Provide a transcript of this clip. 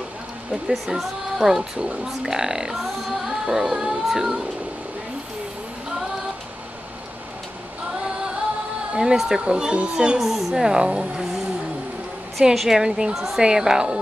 But this is Pro Tools, guys. Pro Tools. And Mr. Pro Tools himself. Terrence, you have anything to say about